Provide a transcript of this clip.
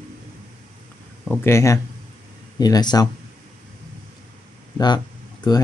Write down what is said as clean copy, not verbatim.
Ok ha, vậy là xong đó. Cửa.